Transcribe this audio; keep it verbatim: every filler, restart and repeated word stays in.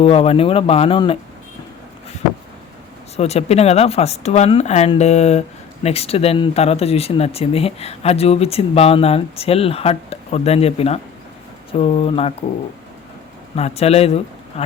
అవన్నీ కూడా బాగానే ఉన్నాయి. సో చెప్పిన కదా, first one and next then తర్వాత చూసి నచ్చింది. అది చూపించింది బాగుందా అని చెల్ హట్ వద్దని చెప్పిన. సో నాకు నచ్చలేదు.